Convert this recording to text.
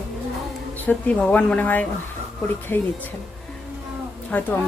সত্যি ভগবান মনে হয় পরীক্ষাই নিচ্ছেন হয়তো।